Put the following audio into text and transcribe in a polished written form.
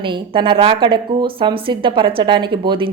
తన రాకడకు సంసిద్ధపరచడానికి బోధించారు.